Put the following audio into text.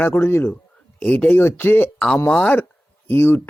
করে দিল। এইটাই হচ্ছে আমার।